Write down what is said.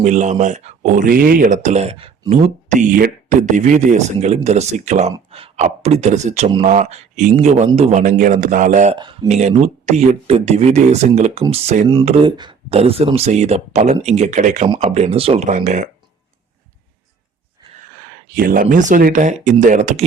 இல்லாம ஒரே இடத்துல 108 திவ்ய தேசங்களையும் தரிசிக்கலாம். அப்படி தரிசிச்சோம்னா இங்க வந்து வணங்கினதுனால நீங்க 108 திவ்ய தேசங்களுக்கும் சென்று தரிசனம் செய்த பலன் இங்க கிடைக்கும் அப்படின்னு சொல்றாங்க. எல்லாமே சொல்லிட்டேன். இந்த இடத்துக்கு.